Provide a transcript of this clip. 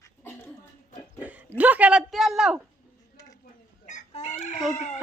डोक्याला तेल लाव. हो.